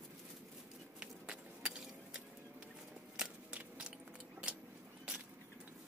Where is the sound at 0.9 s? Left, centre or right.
Centre.